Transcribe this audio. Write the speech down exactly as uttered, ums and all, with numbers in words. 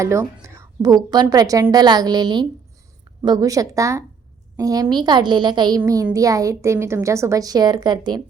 आलो. भूक पण प्रचंड लागलेली. बघू शकता, हे मी काढलेल्या काही मेहंदी आहेत, ते मी तुमच्यासोबत शेअर करते.